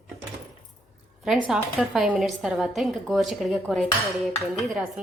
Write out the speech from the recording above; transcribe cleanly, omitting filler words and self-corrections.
Friends, after 5 minutes తర్వాత ఇంకా గోరుచిక్కుడుకాయ కూర అయితే రెడీ అయిపోయింది. ఇది రసం.